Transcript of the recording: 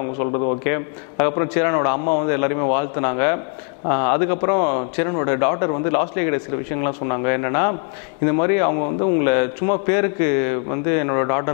அவங்க சொல்கிறது ஓகே. அதுக்கப்புறம் சேரனோட அம்மா வந்து எல்லாருமே வாழ்த்துனாங்க. அதுக்கப்புறம் சேரனோட டாட்டர் வந்து லாஸ்ட்லேயே கிடை சில விஷயங்கள்லாம் சொன்னாங்க. என்னென்னா, இந்த மாதிரி அவங்க வந்து உங்களை சும்மா பேருக்கு வந்து என்னோட டாட்டர்.